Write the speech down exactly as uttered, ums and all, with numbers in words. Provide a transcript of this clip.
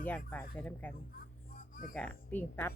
ย่างปลาใส่น้ำกัน แล้วก็ปิ้งตับ.